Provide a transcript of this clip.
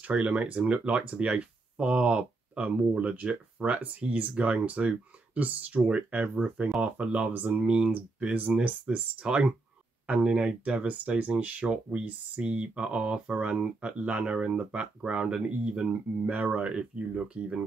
Trailer makes him look like to be a far more legit threat. He's going to destroy everything Arthur loves and means business this time. And in a devastating shot, we see Arthur and Atlanna in the background, and even Mera, if you look even